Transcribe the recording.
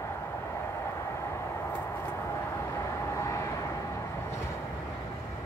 (no speech)